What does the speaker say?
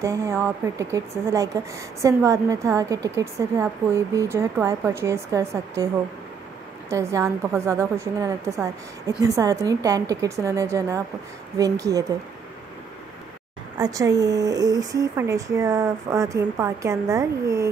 हैं और फिर टिकट जैसे लाइक सिंदबाद में था कि टिकट से भी आप कोई भी जो है टॉय परचेज़ कर सकते हो। तो इज़ान बहुत ज़्यादा खुश होंगे, उन्होंने इतने सारे तो नहीं, 10 टिकट्स इन्होंने जो है ना विन किए थे। अच्छा, ये इसी फंटेशिया थीम पार्क के अंदर ये।